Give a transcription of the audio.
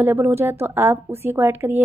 Available हो जाए तो आप उसी को ऐड करिए।